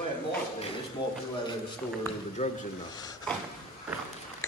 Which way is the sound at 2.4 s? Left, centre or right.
Centre.